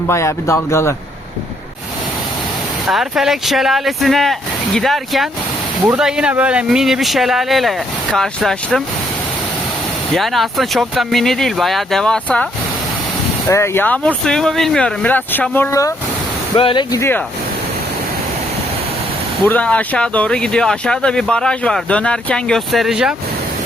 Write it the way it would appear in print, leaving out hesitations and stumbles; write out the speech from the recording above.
Bayağı bir dalgalı. Erfelek Şelalesi'ne giderken burada yine böyle mini bir şelaleyle karşılaştım. Yani aslında çok da mini değil, bayağı devasa. Yağmur suyu mu bilmiyorum. Biraz çamurlu böyle gidiyor. Buradan aşağı doğru gidiyor. Aşağıda bir baraj var. Dönerken göstereceğim.